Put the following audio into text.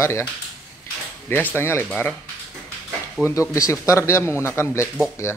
Ya. Dia stangnya lebar. Untuk di shifter dia menggunakan black box ya.